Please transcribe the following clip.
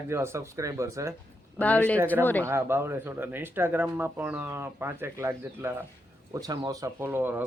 જેવા સબસ્ક્રાઈબર છે. બાવલે છોરે. હા, બાવલે છોરે. અને ઇન્સ્ટાગ્રામમાં પણ 5-1 લાખ જેટલા ઓછામાં ઓછા ફોલોવર.